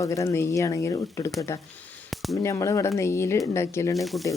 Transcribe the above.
പകരം നെയ്യാണെങ്കിലും ഇട്ടെടുക്കട്ടോ. അപ്പം നമ്മളിവിടെ നെയ്യിൽ ഉണ്ടാക്കിയാലുണ്ടെങ്കിൽ കുട്ടികൾ.